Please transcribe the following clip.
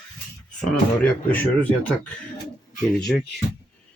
Sona doğru yaklaşıyoruz. Yatak gelecek.